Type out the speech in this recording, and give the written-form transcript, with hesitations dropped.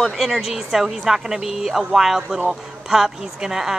Of energy, so he's not going to be a wild little pup. He's going to